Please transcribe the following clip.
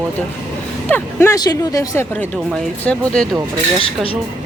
Так, наші люди все придумають, все буде добре, я ж кажу.